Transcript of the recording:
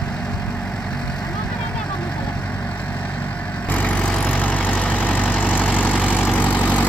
(no speech)